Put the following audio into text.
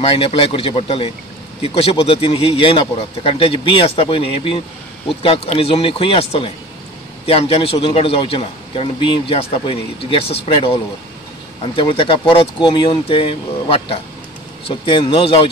Mind apply करचें पडटलें की कशे पद्दतीन ही येना परत, कारण तेजें बीं आसता पळय न्ही, हें बी उदकाक आनी जमनीक खंय आसतलें तें आमच्यांनी सोदून काडूंक जावचें ना, कारण बीं जें आसता पळय न्ही, it gets spread all over आनी त्यामुळे ताका परत कोंब येवन तें वाडटा. सो तें न जावचें.